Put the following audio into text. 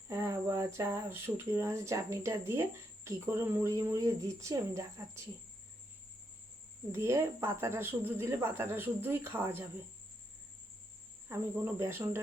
বা শুটকি মাছের চাটনিটা দিয়ে কী করে মুড়িয়ে মুড়িয়ে দিচ্ছি আমি দেখাচ্ছি। দিয়ে পাতাটা শুদ্ধ দিলে পাতাটা শুদ্ধই খাওয়া যাবে। আমি কোনো বেসনটা।